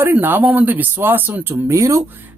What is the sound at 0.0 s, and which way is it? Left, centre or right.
Speech, right.